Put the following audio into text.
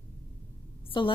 So